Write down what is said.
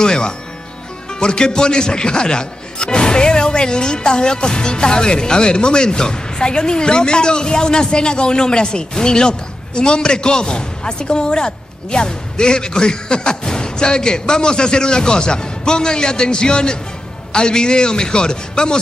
Prueba. ¿Por qué pone esa cara? No sé, veo velitas, veo cositas. A ver, momento. O sea, yo ni loca iría a una cena con un hombre así, ni loca. ¿Un hombre cómo? Así como Brad, diablo. Déjeme. ¿Sabe qué? Vamos a hacer una cosa. Pónganle atención al video mejor. Vamos.